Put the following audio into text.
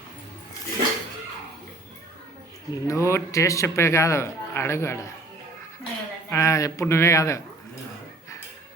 నువ్వు టేస్ట్ చెప్పేది కాదు, అడుగు ఆడ. ఎప్పుడు నువ్వే కాదు.